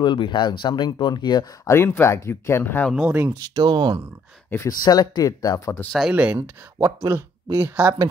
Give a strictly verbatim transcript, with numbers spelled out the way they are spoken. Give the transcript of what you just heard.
Will be having some ringtone here, or in fact you can have no ringtone. If you select it, uh, for the silent, what will be happen?